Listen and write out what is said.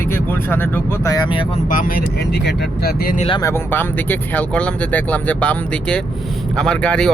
দিকে গুলশানে ঢুকবো, তাই আমি এখন বামের ইন্ডিকেটরটা দিয়ে নিলাম এবং বাম দিকে খেয়াল করলাম যে দেখলাম যে বাম দিকে আমার গাড়ি।